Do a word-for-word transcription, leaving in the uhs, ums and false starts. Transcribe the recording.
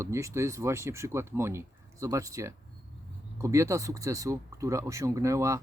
Odnieść, to jest właśnie przykład Moni. Zobaczcie, kobieta sukcesu, która osiągnęła.